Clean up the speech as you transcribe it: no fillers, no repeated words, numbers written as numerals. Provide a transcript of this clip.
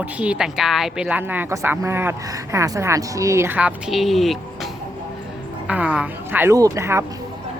ที่แต่งกายเป็นล้านนาก็สามารถหาสถานที่นะครับที่ ถ่ายรูปนะครับ